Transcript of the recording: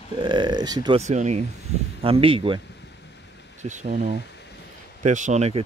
Situazioni ambigue. Ci sono persone che